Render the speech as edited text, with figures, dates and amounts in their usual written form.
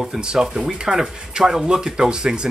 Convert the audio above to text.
And stuff, that we kind of try to look at those things.